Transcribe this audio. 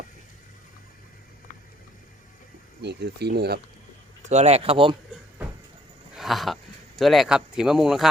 นี่คือฝีมือครับ เทื่อแรกครับผม เทื่อแรกครับที่มามุงหลังคา